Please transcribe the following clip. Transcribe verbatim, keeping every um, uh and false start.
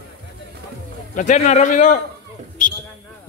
La terna, rápido.